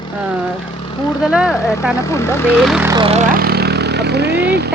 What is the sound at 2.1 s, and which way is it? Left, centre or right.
Speech, centre.